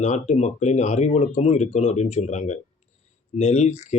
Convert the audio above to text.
நாட்டு மக்களின் அறிவொழுக்கமும் இருக்கணும் அப்படின்னு சொல்கிறாங்க. நெல்.